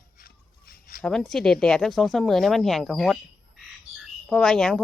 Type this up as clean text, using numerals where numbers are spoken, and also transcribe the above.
ถ้ามันสิแดดๆ จักสองสามมื้อเนี่ยมันแห้งก็หด เพราะว่าหยัง